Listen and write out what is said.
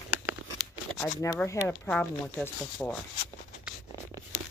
I've never had a problem with this before.